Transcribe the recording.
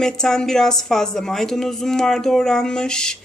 Demetten biraz fazla maydanozum var doğranmış.